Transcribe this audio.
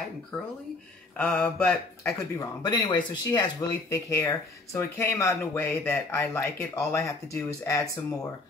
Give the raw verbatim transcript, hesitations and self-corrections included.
And curly, uh, but I could be wrong. But anyway, so she has really thick hair, so it came out in a way that I like it. All I have to do is add some more.